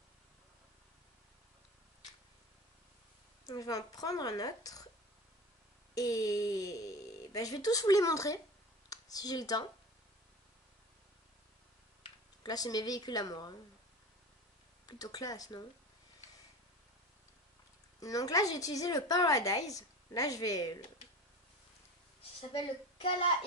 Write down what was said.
Donc, je vais en prendre un autre. Et je vais tous vous les montrer, si j'ai le temps. Donc là, c'est mes véhicules à moi. Hein. Plutôt classe, non? Donc là, j'ai utilisé le Paradise. Là, je vais... Ça s'appelle le Kala.